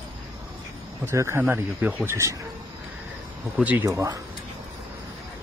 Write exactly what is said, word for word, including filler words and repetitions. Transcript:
我只要看那里有没有货就行了，我估计有啊。